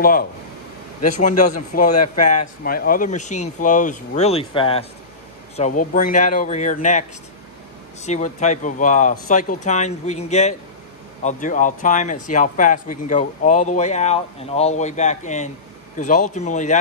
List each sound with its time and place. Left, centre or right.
1.7 s speech: left